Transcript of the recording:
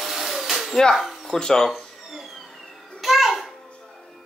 Ja, goed zo. Kijk.